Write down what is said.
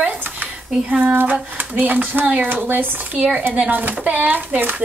We have the entire list here, and then on the back there's